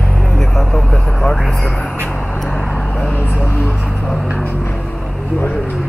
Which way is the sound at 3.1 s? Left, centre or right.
Left.